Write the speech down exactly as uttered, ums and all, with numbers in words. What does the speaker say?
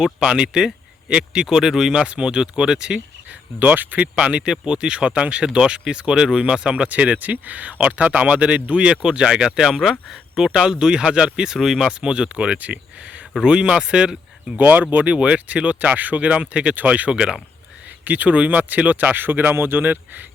Foot পানিতে একটি করে রুই মাছ মজুত করেছি। দশ ফিট পানিতে প্রতি শতাংশে দশ পিস করে রুই মাছ আমরা ছেড়েছি। অর্থাৎ আমাদের এই দুই একর জায়গাতে আমরা টোটাল দুই হাজার পিস রুই মাছ মজুত করেছি। রুই মাছের গড় বডি ওয়েট ছিল চারশো গ্রাম থেকে ছয়শো গ্রাম। কিছু রুই মাছ ছিল চারশো গ্রাম ওজনের।